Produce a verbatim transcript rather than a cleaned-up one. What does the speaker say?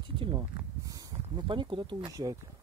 Растительного, но по ней куда-то уезжает.